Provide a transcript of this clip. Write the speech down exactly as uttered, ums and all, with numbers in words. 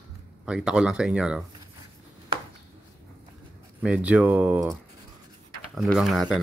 Pakita ko lang sa inyo, no? Medyo ano lang natin.